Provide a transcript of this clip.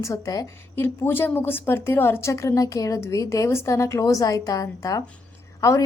ಅನ್ಸುತ್ತೆ. ಇಲ್ಲಿ ಪೂಜೆ ಮುಗಿಸ್ ಬರ್ತಿರೋ ಅರ್ಚಕರನ್ನ ಕೇಳಿದ್ವಿ, ದೇವಸ್ಥಾನ ಕ್ಲೋಸ್ ಆಯ್ತಾ ಅಂತ. ಅವ್ರು.